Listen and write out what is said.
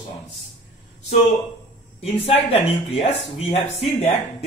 So inside the nucleus, we have seen that